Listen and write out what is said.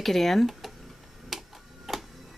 It in.